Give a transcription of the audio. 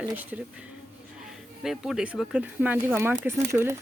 Yerleştirip ve burada ise bakın Mendiva markasının şöyle.